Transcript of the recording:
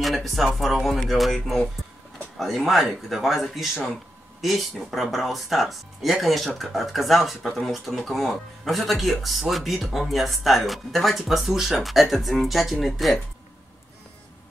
Мне написал Фараон и говорит, мол, Алималик, давай запишем песню про Brawl Stars. Я, конечно, отказался, потому что, ну come on. Но все-таки свой бит он не оставил. Давайте послушаем этот замечательный трек.